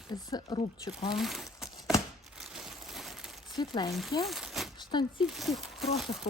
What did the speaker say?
З рубчиком. Світленькі. Штанці в таких хороших.